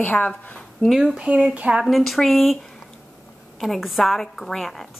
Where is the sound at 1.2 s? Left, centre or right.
Centre.